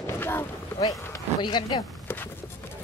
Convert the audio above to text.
Go. Wait, what are you gonna do?